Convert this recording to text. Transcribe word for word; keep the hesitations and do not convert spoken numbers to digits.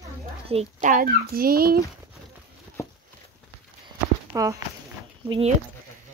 Ajeitadinho. Ó, bonito.